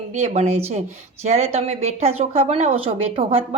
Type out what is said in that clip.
બે બને છે. જ્યારે તમે બેઠા ચોખા બનાવો છો, બેઠો ભાત.